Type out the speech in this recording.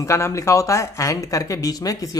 उनका नाम लिखा होता है, एंड करके बीच में किसी।